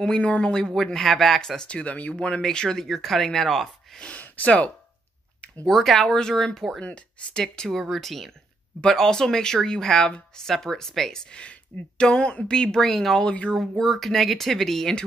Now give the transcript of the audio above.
when we normally wouldn't have access to them. You want to make sure that you're cutting that off. So work hours are important. Stick to a routine, but also make sure you have separate space. Don't be bringing all of your work negativity into